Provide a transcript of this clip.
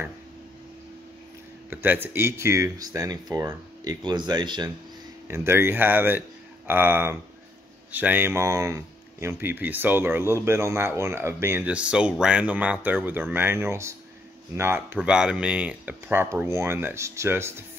But that's EQ standing for equalization. And there you have it. Shame on MPPSolar a little bit on that one of being just so random out there with their manuals, not providing me a proper one that's just